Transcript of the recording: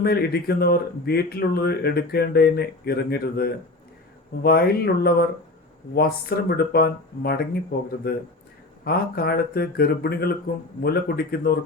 മേൽ ഇരിക്കുന്നവർ വീട്ടിലുള്ളത് എടുക്കേണ്ടതിന് ഇറങ്ങരുത്. വയലിലുള്ളവർ വസ്ത്രമെടുപ്പാൻ മടങ്ങിപ്പോകരുത്. ആ കാലത്ത് ഗർഭിണികൾക്കും മുല കുടിക്കുന്നവർക്കും.